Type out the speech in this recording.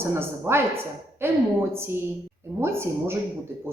Це називається емоції. Емоції можуть бути.